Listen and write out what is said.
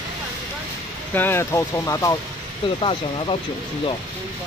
刚才偷抽拿到这个大小拿到9只哦。